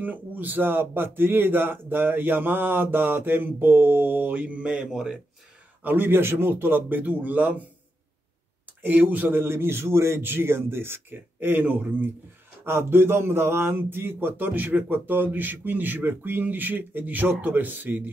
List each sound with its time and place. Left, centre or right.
0.0 s speech: right
5.9 s speech: right
8.8 s a man's voice: right